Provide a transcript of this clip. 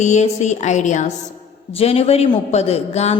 PSC ideas. January 30.